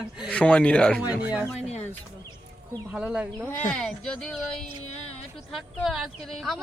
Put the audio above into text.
সময় নিয়ে আসবেন। সময় নিয়ে আসবো। খুব ভালো লাগলো। হ্যাঁ, যদি ওই একটু থাকতো আজকের এই।